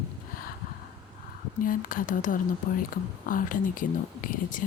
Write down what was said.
ഞാൻ കതക് തുറന്നപ്പോഴേക്കും അവിടെ നിൽക്കുന്നു ഗിരിജ.